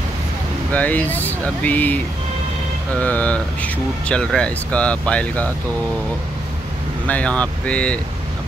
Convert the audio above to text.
Guys अभी shoot चल रहा है इसका, पायल का, तो मैं यहाँ पे।